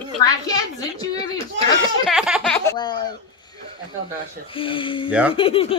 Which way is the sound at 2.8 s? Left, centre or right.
Centre.